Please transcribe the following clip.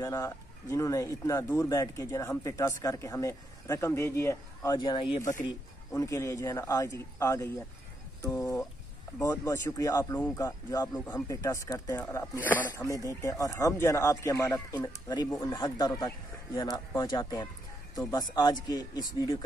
है ना, जिन्होंने इतना दूर बैठ के जो है ना हम पे ट्रस्ट करके हमें रकम भेजी है और जो है ना ये बकरी उनके लिए जो है ना आज आ गई है। तो बहुत बहुत शुक्रिया आप लोगों का जो आप लोग हम पे ट्रस्ट करते हैं और अपनी अमानत हमें देते हैं और हम जो है ना आपकी अमानत इन गरीबों, उन हकदारों तक जो है ना पहुंचाते हैं। तो बस आज के इस वीडियो।